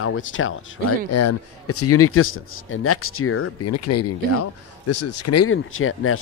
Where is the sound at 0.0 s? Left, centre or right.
Left.